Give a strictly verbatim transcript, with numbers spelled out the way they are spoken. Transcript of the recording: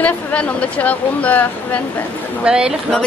Even wennen, omdat je ronde gewend bent. Ik ben een hele grote.